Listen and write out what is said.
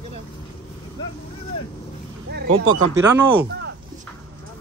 Compa Campirano.